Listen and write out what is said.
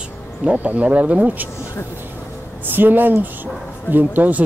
¿no? Para no hablar de mucho. 100 años. Y entonces